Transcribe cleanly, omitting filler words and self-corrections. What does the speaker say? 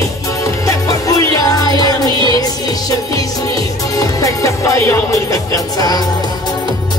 Так погуляем, есть ещё песни, тогда поём их до конца.